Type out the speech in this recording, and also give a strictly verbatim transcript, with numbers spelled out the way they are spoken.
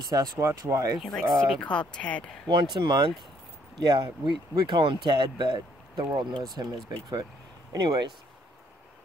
Sasquatch wife. He likes to be uh, called Ted. Once a month. Yeah, we, we call him Ted, but the world knows him as Bigfoot. Anyways.